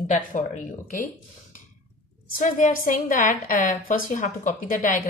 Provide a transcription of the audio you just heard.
That for you, okay? So they are saying that first you have to copy the diagram.